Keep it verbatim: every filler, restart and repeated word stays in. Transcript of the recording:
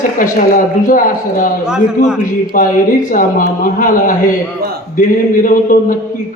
कशाला तुझा आसरा, विठू तुझी पायरीचा महाल आहे. देह मिरवतो नक्की.